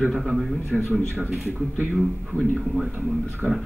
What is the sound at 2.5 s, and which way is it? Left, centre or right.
Speech, centre.